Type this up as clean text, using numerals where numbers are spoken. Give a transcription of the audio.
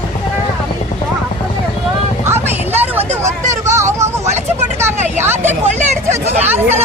ஆமா, எல்லாரும் வந்து ஒத்த ரூபா அவங்க அவங்க உழைச்சு போட்டிருக்காங்க. யார்கிட்ட கொள்ளை அடிச்சு வச்சு யாரும்.